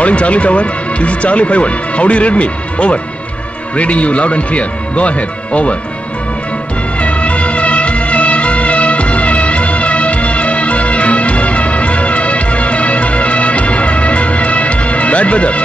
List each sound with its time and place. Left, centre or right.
0.0 s speech: left
7.0 s music: left